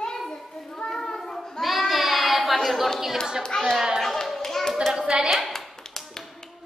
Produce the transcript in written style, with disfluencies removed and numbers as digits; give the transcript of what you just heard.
Менә помидор килеп чыкты. Утырыгыз әле.